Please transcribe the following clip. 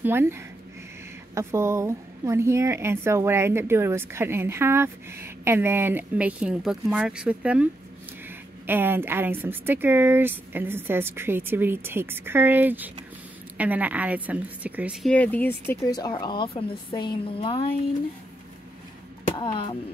One, a full one here. And so what I ended up doing was cutting it in half and then making bookmarks with them and adding some stickers. And this says creativity takes courage. And then I added some stickers here. These stickers are all from the same line.